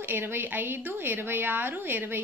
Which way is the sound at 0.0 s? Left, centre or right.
Right.